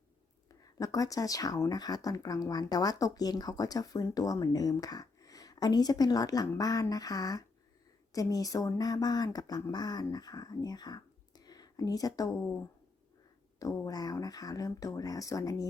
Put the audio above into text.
แล้วก็จะเฉานะคะตอนกลางวัน แต่ว่าตกเย็นเขาก็จะฟื้นตัวเหมือนเดิมค่ะ อันนี้จะเป็นล็อตหลังบ้านนะคะ จะมีโซนหน้าบ้านกับหลังบ้านนะคะ เนี่ยค่ะ อันนี้จะโตแล้วนะคะ เริ่มโตแล้ว ส่วนอันนี้